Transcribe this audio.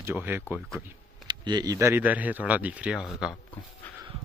जो है कोई कोई, ये इधर इधर है, थोड़ा दिख रहा होगा आपको।